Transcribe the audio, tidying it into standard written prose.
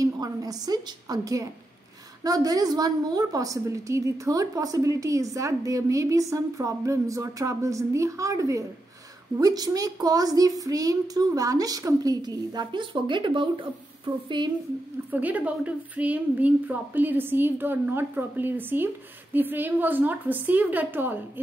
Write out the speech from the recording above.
Or message again. Now there is one more possibility. The third possibility is that there may be some problems or troubles in the hardware which may cause the frame to vanish completely. That means forget about a frame being properly received or not properly received. The frame was not received at all.